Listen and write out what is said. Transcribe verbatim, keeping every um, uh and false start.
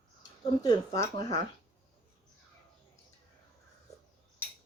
ต้มจืดฟักนะคะ